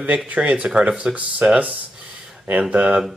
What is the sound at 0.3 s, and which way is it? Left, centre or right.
Speech, right.